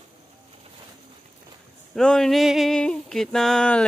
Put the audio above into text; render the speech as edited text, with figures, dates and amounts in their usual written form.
Lo ini kita.